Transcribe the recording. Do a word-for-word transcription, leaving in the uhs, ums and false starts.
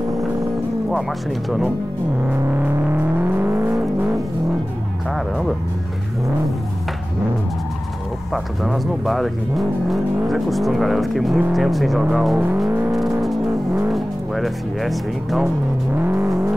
Pô, a marcha não entonou. Caramba. Opa, tô dando umas nubadas aqui. Mas é costume, galera. Eu fiquei muito tempo sem jogar o, o L F S aí, então.